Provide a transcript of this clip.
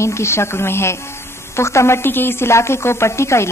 की शक्ल में है। पुख्ता मट्टी के इस इलाके को पट्टी का।